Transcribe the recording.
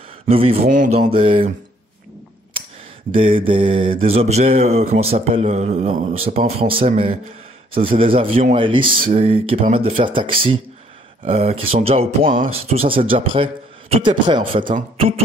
Nous vivrons dans des objets, comment ça s'appelle, c'est pas en français, mais c'est des avions à hélice qui permettent de faire taxi, qui sont déjà au point. Hein. Tout ça, c'est déjà prêt. Tout est prêt en fait. Hein. Tout.